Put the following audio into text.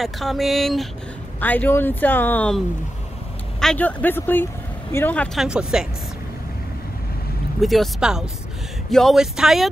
I come in, I don't, basically, you don't have time for sex with your spouse. You're always tired.